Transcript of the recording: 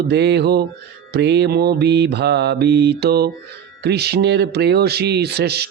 দেহ প্রেম বিভাবিত, কৃষ্ণের প্রেয়সী শ্রেষ্ঠ।